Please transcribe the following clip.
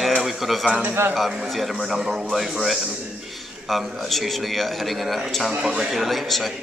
Yeah, we've got a van with the Edinburgh number all over it, and that's usually heading in and out of town quite regularly. So.